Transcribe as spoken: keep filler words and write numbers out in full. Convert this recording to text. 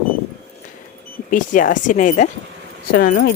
Piece ಜಾಸ್ತಿನೇ ಇದೆ. So ನಾನು.